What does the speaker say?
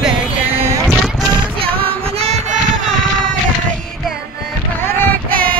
मैं तो श्याम ने।